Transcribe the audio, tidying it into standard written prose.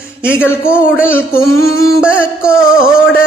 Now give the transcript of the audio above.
ഇകൽ കൂടൽ കുംഭക്കോട.